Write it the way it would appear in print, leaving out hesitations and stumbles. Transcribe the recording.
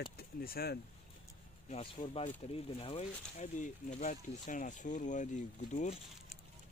لسان العصفور بعد الترقيد الهوائي. ادي نبات لسان العصفور وادي الجذور.